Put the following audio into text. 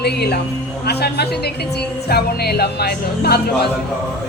এলাম। আষাঢ় মাসে দেখেছি, শ্রাবণে এলাম মায়ের ভাদ্র মাসে।